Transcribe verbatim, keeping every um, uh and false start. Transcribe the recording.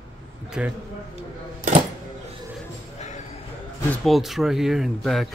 Okay. These bolts right here in the back.